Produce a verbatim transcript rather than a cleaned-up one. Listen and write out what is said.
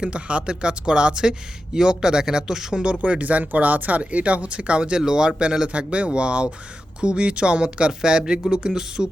কিন্তু হাতের কাজ করা আছে। ইয়কটা দেখেন এত সুন্দর করে ডিজাইন করা আছে। আর এটা হচ্ছে কামিজের লোয়ার প্যানেলে থাকবে। ওয়াও, খুবই চমৎকার, ফ্যাব্রিকগুলো কিন্তু।